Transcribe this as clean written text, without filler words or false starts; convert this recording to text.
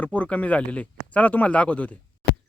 भरपूर कमी झालेले. चला तुम्हाला दाखवतो ते.